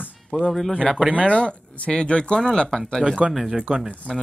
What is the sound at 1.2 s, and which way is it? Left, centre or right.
Speech, left.